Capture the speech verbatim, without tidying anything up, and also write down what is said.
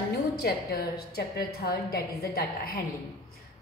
New chapter, chapter third, that is the data handling.